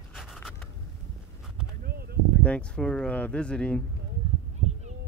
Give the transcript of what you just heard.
Thanks for visiting.